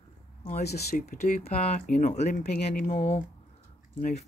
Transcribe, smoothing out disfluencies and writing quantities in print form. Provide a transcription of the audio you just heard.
Eyes are super duper. You're not limping anymore. No.